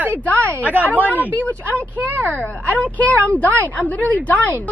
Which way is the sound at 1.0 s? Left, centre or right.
Left.